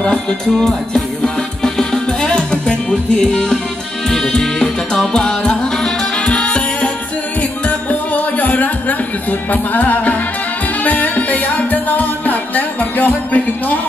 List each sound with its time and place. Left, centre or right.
0.0 s music: centre